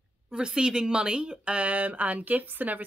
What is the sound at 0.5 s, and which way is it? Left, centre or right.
Speech, centre.